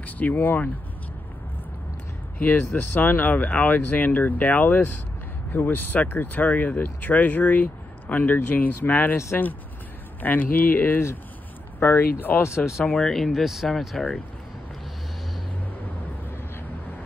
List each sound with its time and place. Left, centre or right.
0.0 s speech: left
2.4 s speech: left
12.8 s speech: centre